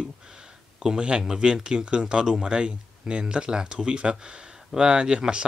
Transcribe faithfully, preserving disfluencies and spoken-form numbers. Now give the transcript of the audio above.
Cùng với hình ảnh một viên kim cương to đùng ở đây nên rất là thú vị phải không? Và mặt sau.